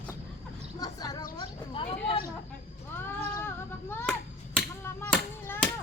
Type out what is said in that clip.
สารวน สารวน โอ้ บักมืด มันละมาทางนี้แล้ว